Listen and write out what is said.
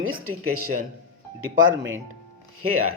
Investigation department हे आहे.